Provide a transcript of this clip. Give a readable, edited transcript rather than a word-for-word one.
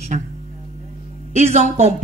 Ils ont compris.